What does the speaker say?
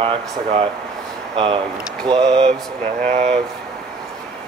I got gloves, and I have